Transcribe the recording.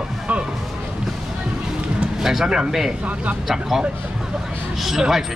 好。来，啥物人买？10块，10块钱。